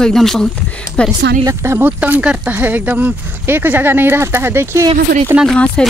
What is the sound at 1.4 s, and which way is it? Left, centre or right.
Speech, right.